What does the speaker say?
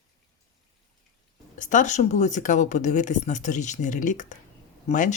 Старшим було цікаво подивитись на сторічний релікт, меншим.